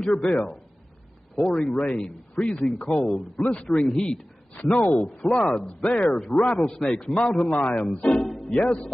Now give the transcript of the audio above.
Bill. Pouring rain, freezing cold, blistering heat, snow, floods, bears, rattlesnakes, mountain lions. Yes,